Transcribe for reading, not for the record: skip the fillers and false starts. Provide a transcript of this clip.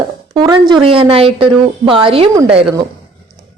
പുറംചൊറിയാനായിട്ടൊരു ഭാര്യയും ഉണ്ടായിരുന്നു.